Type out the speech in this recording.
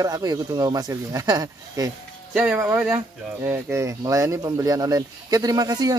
Aku ya kudu nggawa masker ya. Oke. Siap ya Pak Pamit ya. Siap. Oke, melayani pembelian online. Oke, terima kasih yang